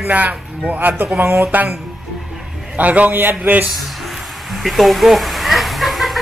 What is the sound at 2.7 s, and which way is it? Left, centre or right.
Speech, right.